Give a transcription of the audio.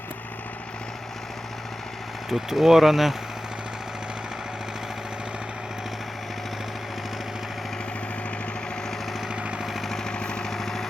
Тут оране.